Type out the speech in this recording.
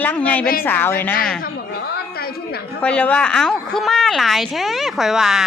ลังใหญ่เป็นสาวเลยนะ ข่อยเลยว่าเอ้าคือมาหลายแท้ข่อยว่า